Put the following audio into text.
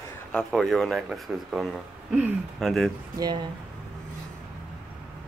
I thought your necklace was gone though. I did. Yeah.